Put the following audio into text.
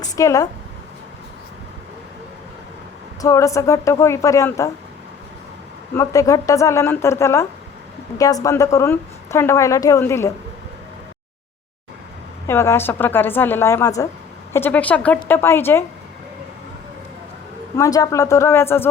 Mix केलं थोडंसं घट्ट होईपर्यंत. मग ते घट्ट झाल्यानंतर त्याला गॅस बंद करून थंड व्हायला ठेवून दिलं. हे बघा, अशा प्रकारे झालेलं आहे माझं. ह्याच्यापेक्षा घट्ट पाहिजे, म्हणजे आपला तो रव्याचा जो.